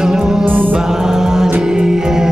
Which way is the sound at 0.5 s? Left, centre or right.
Right.